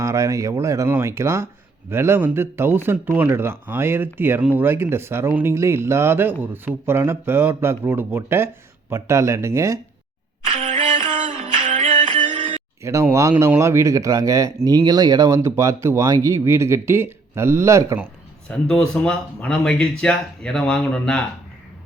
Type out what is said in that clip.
6000 எவ்வளோ இடம்லாம் வாங்கிக்கலாம். விலை வந்து 1200 தான். 1200 ரூவாய்க்கு இந்த சரௌண்டிங்லேயே இல்லாத ஒரு சூப்பரான paver block road போட்ட பட்டா லேண்டுங்க. இடம் வாங்கினவங்களாம் வீடு கட்டுறாங்க. நீங்களும் இடம் வந்து பார்த்து வாங்கி வீடு கட்டி நல்லா இருக்கணும். சந்தோஷமாக மன மகிழ்ச்சியாக இடம் வாங்கணுன்னா.